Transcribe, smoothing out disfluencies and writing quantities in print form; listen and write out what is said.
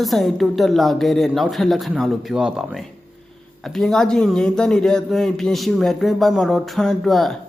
ဆက်ဆံရေးတိုးတက်လာခဲ့တဲ့နောက်ထပ်လက္ခဏာလို့ပြောရပါမယ်။အပြင်ကကြည့်ငြိမ်သက်နေတဲ့အသွင်ပြင်ရှိမဲ့အတွင်းပိုင်းမှာတော့ Trump အတွက်